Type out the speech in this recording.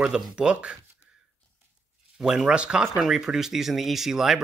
The book, when Russ Cochran reproduced these in the EC Library.